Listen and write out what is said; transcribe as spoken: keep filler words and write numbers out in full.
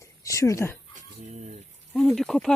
Şurada. Onu bir kopar.